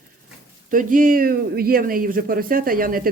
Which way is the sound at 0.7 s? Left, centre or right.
Right.